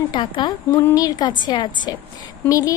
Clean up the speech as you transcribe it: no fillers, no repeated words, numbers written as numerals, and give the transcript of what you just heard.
টাকা মুন্নির কাছে আছে। মিলি।